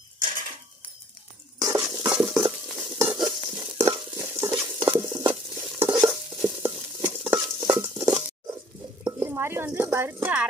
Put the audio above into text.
இது மாதிரி வந்து வறுத்து.